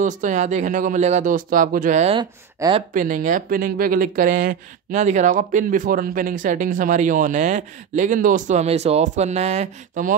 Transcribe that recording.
दोस्तों यहाँ देखने को मिलेगा दोस्तों आपको जो है app pinning. App pinning पे क्लिक करें, यहाँ दिख रहा होगा pin before unpinning settings हमारी ऑन है, लेकिन दोस्तों हमें इसे ऑफ करना है। तो हम